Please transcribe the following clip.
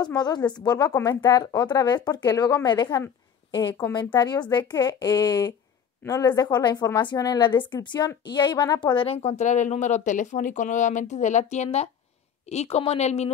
Modos les vuelvo a comentar otra vez porque luego me dejan comentarios de que no les dejo la información en la descripción y ahí van a poder encontrar el número telefónico nuevamente de la tienda. Y como en el minuto.